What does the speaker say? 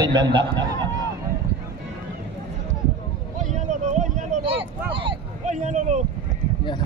ᱢᱮᱱᱫᱟ᱾